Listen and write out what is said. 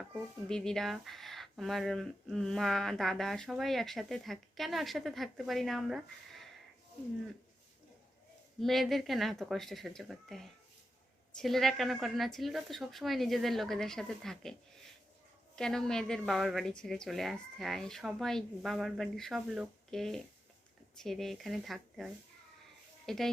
থাকুক, দিদিরা, আমার মা, দাদা সবাই একসাথে থাকে। কেন একসাথে থাকতে পারি না আমরা? মেয়েদের কেন এত কষ্ট সহ্য করতে হয়? ছেলেরা কেন করে না? ছেলেরা তো সবসময় নিজেদের লোকেদের সাথে থাকে, কেন মেয়েদের বাবার বাড়ি ছেড়ে চলে আসতে হয়? সবাই বাবার বাড়ির সব লোককে ছেড়ে এখানে থাকতে হয়, এটাই।